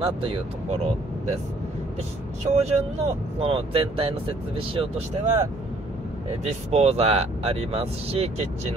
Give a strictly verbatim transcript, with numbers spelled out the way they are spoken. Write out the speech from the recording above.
なというところです。で、標準のその全体の設備仕様としては、ディスポーザーありますし、キッチン。